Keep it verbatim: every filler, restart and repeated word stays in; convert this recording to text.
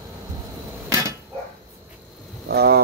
Uh,